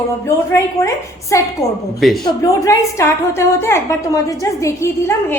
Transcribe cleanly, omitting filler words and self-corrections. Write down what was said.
Blow dry করে set করব। তো blow dry start হতে হতে একবার তোমাদের জাস্ট দেখিয়ে দিলাম।